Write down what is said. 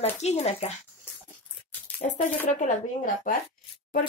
Una aquí y una acá. Estas yo creo que las voy a engrapar.